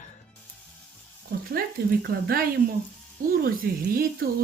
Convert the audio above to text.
Котлети викладаємо у розігріту.